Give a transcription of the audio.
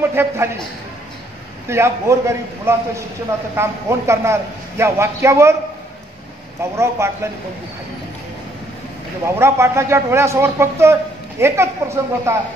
ठेप झाली तर या गोरगरीब मुलांचं शिक्षणाचं काम कोण करणार? या वाक्यावर भाऊराव पाटलांनी बंदूक खाली. म्हणजे भाऊराव पाटलाच्या डोळ्यासमोर फक्त एकच प्रसंग होता.